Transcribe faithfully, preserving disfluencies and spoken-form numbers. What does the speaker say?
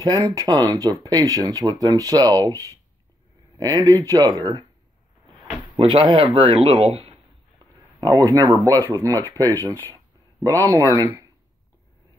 ten tons of patience with themselves and each other, which I have very little. I was never blessed with much patience, but I'm learning.